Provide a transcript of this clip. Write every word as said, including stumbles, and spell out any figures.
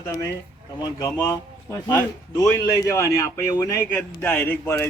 તમે તમને ગમે. પછી? દોઈને લઈ જવાની, આપણે એવું નહીં કે ડાયરેક્ટ ભરાઈ.